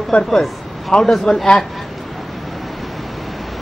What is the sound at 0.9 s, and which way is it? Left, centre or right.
Speech, centre.